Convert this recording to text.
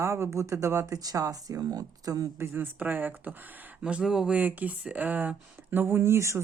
Ви будете давати час йому, цьому бізнес-проекту. Можливо, ви якусь нову нішу.